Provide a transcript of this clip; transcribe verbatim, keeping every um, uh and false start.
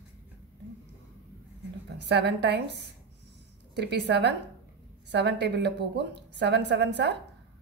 Seven times. திருப்பி seven, seven டேபிளில் போகும். Seven sevens are.